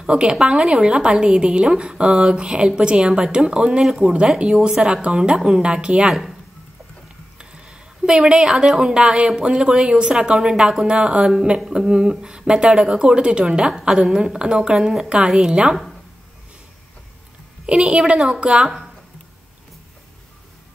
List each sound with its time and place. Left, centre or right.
0.0 s a woman's voice: centre
7.3 s speech: centre
17.6 s a woman's voice: centre